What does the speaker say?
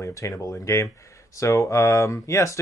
Obtainable in game. So yeah, stick.